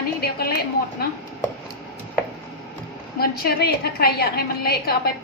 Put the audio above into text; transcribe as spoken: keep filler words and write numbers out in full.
นี้เดี๋ยวก็เละหมดเนาะ เหมือนเชอรี่ ถ้าใครอยากให้มันเละก็เอาไป